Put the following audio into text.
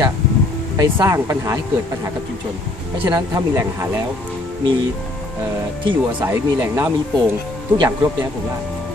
จะ ไปสร้างปัญหาให้เกิดปัญหากับชุมชน เพราะฉะนั้นถ้ามีแหล่งอาหารแล้วมี ที่อยู่อาศัยมีแหล่งน้ำมีโป่งทุกอย่างครบเนี่ยผมว่า